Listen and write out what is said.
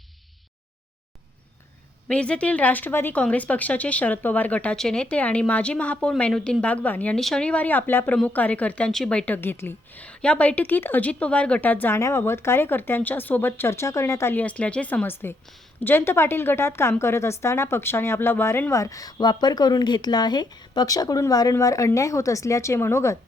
मिरजेतील राष्ट्रवादी काँग्रेस पक्षाचे शरद पवार गटाचे नेते आणि माजी महापौर मैनुद्दीन बागवान यांनी शनिवारी आपल्या प्रमुख कार्यकर्त्यांची बैठक घेतली. या बैठकीत अजित पवार गटात जाण्याबाबत कार्यकर्त्यांच्या सोबत चर्चा करण्यात आली असल्याचे समजते. जयंत पाटील गटात काम करत असताना पक्षाने आपला वारंवार वापर करून घेतला आहे. पक्षाकडून वारंवार अन्याय होत असल्याचे मनोगत.